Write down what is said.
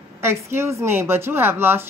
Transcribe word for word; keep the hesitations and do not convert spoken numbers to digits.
Excuse me, but you have lost